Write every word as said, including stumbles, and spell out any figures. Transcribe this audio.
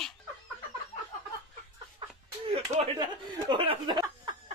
ওটা ওটা।